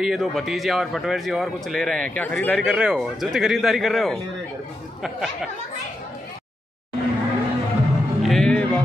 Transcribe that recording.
ये दो भतीजियाँ और पटवारी जी और कुछ ले रहे हैं। क्या खरीदारी कर रहे हो? जूती खरीदारी कर रहे हो? ये।